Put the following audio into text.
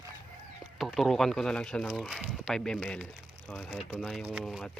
Tuturukan ko na lang siya ng 5 ml. So ito na yung ating